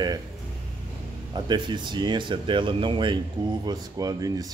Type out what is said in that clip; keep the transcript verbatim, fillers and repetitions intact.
A deficiência dela não é em curvas quando inicia.